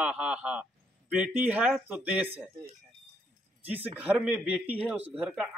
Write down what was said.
हाँ, बेटी है तो देश है। जिस घर में बेटी है उस घर का।